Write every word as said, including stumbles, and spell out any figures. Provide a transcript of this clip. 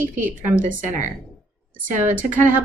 Feet from the center. So to kind of help